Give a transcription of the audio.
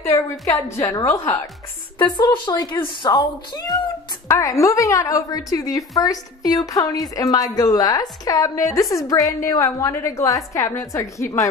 There we've got General Hux. This little Schleich is so cute. All right, moving on over to the first few ponies in my glass cabinet. This is brand new. I wanted a glass cabinet so I could keep my